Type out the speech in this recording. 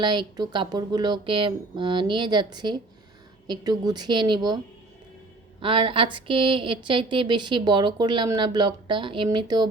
একটু কাপড়গুলোকে নিয়ে যাচ্ছি, একটু গুছিয়ে নিব। আর আজকে এর চাইতে বেশি বড় করলাম না ব্লগটা, এমনিতেও।